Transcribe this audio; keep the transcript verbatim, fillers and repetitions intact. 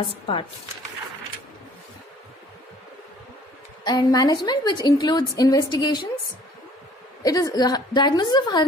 Part. And management, which includes investigations. It is uh, diagnosis of hernia.